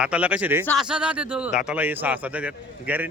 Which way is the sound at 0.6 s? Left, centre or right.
Centre.